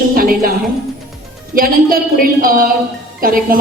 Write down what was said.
झालेलं आहे. यानंतर पुढील कार्यक्रम.